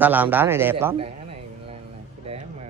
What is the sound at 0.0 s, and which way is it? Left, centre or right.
A man's voice, centre.